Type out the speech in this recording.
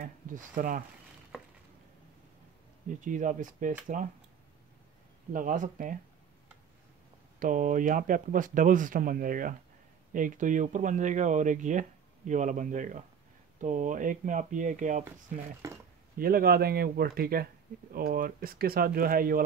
जिस तरह ये चीज़ आप इस पर इस तरह लगा सकते हैं। तो यहाँ पे आपके पास डबल सिस्टम बन जाएगा, एक तो ये ऊपर बन जाएगा और एक ये वाला बन जाएगा। तो एक में आप ये है कि आप इसमें ये लगा देंगे ऊपर, ठीक है, और इसके साथ जो है ये वाला।